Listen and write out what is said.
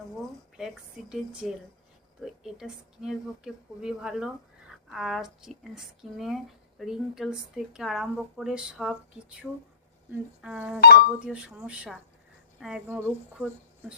নেব ফ্ল্যাক্সিডের জেল। তো এটা স্কিনের পক্ষে খুবই ভালো, আর স্কিনে রিঙ্কেলস থেকে আরম্ভ করে সব কিছু যাবতীয় সমস্যা, একদম রুক্ষ।